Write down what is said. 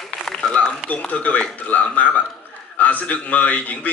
Thật là ấm cúng thưa quý vị, thật là ấm áp ạ. Xin được mời diễn viên.